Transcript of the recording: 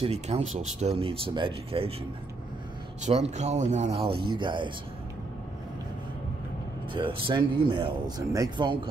City Council still needs some education. So I'm calling on all of you guys to send emails and make phone calls.